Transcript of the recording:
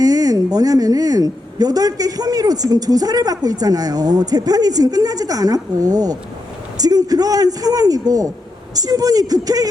뭐냐면은 8개 혐의로 지금 조사를 받고 있잖아요. 재판이 지금 끝나지도 않았고 지금 그러한 상황이고 신분이 국회의원.